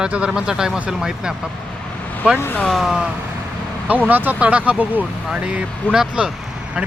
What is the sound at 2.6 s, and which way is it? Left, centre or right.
Speech, centre.